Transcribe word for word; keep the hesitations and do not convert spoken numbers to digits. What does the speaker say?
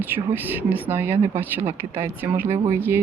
Чогось не знаю, я не бачила китайців. Можливо, є.